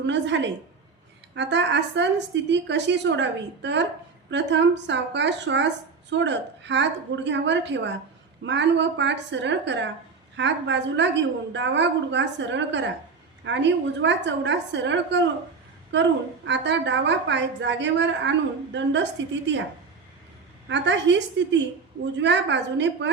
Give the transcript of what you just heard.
झाले. आता आसन स्थिती कशी सोडावी? तर प्रथम सावकाश श्वास सोडत हात गुडघ्यावर ठेवा. मान व पाठ सरळ करा. हात बाजूला घेऊन डावा गुडघा सरळ करा आणि उजवा चवडा सरळ करून आता डावा पाय जागेवर आणून दंड स्थितीत या. आता ही स्थिती उजव्या बाजूने पण.